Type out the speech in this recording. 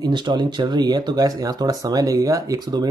Installing चल रही है। तो गाइस यहाँ थोड़ा समय लगेगा, 1 से 2 मिनट।